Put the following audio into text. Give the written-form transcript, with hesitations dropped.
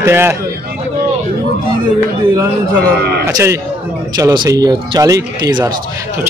ते अच्छा जी, चलो सही है, 40-30 हज़ार। तो।